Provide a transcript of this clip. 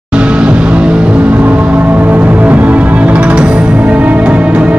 (no speech)